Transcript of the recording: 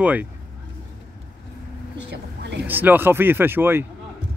شوي. بس لو خفيفة شوي.